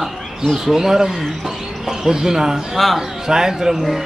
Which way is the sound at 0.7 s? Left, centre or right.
Centre.